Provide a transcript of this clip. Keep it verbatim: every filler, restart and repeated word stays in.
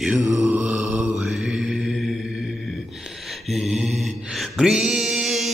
You are Green.